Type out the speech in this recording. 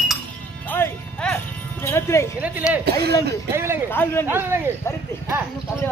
இனத்திலே கைவிலங்கு கைவிலங்கு கால் விலங்கு தரித்து.